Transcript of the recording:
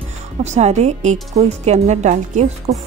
अब सारे एग को इसके अंदर डाल के उसको।